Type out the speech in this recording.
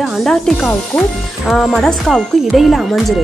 அண்டார்டிகாவுக்கும் மடகாஸ்கருக்கும் இடையில அமைஞ்சிருக்கு.